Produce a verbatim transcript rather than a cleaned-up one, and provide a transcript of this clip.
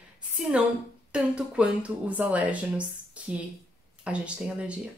Se não tanto quanto os alérgenos que a gente tem alergia.